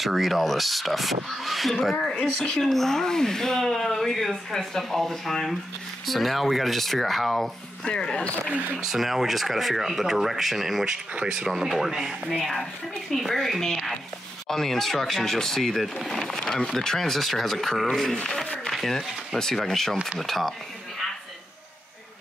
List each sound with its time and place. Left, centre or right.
0.0 s speech: centre
2.2 s speech: centre
2.5 s speech: centre
7.8 s speech: left
8.7 s speech: centre
11.1 s speech: right
11.4 s speech: centre
13.1 s speech: centre
18.1 s speech: centre
18.7 s speech: centre